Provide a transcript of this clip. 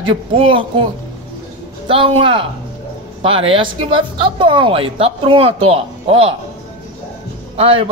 De porco. Tá uma... Parece que vai ficar bom aí, tá pronto, ó. Ó. Aí.